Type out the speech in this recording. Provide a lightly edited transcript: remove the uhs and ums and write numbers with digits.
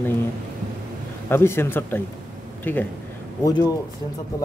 नहीं है। अभी सेंसर टाइप, ठीक है, वो जो सेंसर तो।